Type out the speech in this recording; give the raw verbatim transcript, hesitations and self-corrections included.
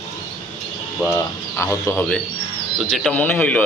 বা আহত হবে। তো যেটা মনে হইল।